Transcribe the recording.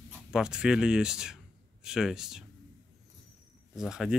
Портфели есть. Все есть. Заходите.